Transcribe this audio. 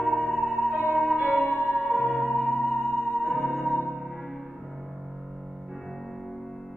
(no speech)